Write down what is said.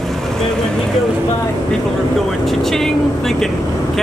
When he goes by, people are going cha-ching, thinking.